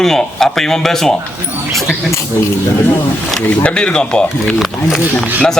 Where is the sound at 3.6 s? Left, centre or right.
Centre.